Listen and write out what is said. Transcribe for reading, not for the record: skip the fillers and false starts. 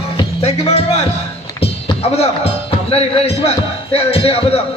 Thank you very much. Apa tu? Menari, menari, cepat. Tengok, tengok apa tu?